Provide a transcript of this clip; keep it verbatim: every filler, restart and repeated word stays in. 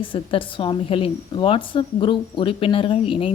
சித்தர் சுவாமிகளின் WhatsApp group உறுப்பினர்கள் இணைந்து.